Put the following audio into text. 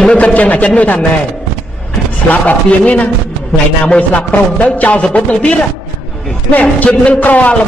មើលគិតចឹង អាចិនមួយថាណែស្លាប់អត់ទៀងទេណា ថ្ងៃណាមួយស្លាប់ប្រុសទៅចោលសពុតនឹងទៀត នេះជាតិនឹងក្រ។